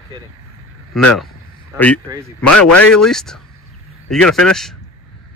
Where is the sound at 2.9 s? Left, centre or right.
Centre.